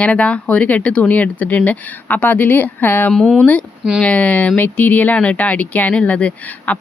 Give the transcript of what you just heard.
അങ്ങനെ ദാ ഒരു കെട്ട് തുണി എടുത്തിട്ടുണ്ട്. അപ്പോൾ അതിൽ 3 മെറ്റീരിയലാണ് കേട്ടോ അടിക്കാനുള്ളത്.